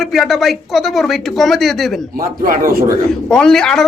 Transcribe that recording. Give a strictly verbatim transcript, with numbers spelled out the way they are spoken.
পেয়ারটা ভাই কত পড়বে? একটু কমে দিয়ে দেবেন। মাত্র আঠারোশো টাকা। অনলি আঠারো।